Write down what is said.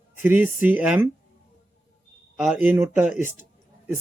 3 cm, আর এই নোটটা।